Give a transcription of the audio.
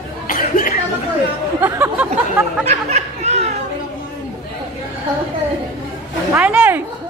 Arne!